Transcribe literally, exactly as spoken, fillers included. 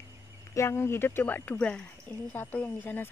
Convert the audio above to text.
Yang hidup cuma dua. Ini satu, yang di sana.